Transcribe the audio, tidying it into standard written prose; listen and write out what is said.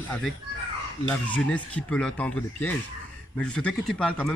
Avec la jeunesse qui peut leur tendre des pièges. Mais je souhaitais que tu parles quand même.